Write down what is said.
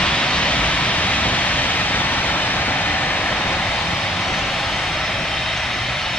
(no speech)